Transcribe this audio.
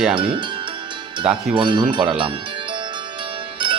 আমি রাখি বন্ধন করালাম।